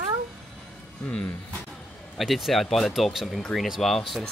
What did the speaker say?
I did say I'd buy the dog something green as well, so let's